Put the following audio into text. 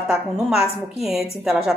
Tá com no máximo 500, então ela já